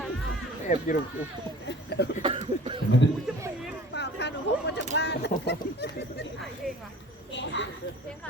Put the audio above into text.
แอบอยู่ตรง แต่มัน เปล่าค่ะหนูพกมาจากบ้าน